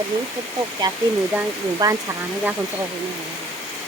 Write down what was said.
วันนี้ฝนตกจ้ะ ที่หมู่บ้านช้างนะจ๊ะ คุณพ่อคุณแม่